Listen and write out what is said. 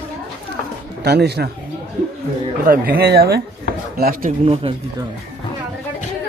টানিস না, কোথায় ভেঙে যাবে, লাস্টে গুণো কাজ দিতে হবে।